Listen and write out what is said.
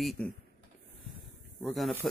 Beaten. We're going to put